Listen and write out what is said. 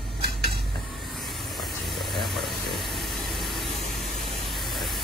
Đây, trình độ ép vào vô. Đây.